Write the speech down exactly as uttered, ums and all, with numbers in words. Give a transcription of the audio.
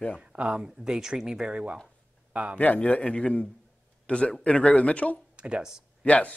Yeah. Um, they treat me very well. Um, Yeah, and you, and you can, does it integrate with Mitchell? It does. Yes.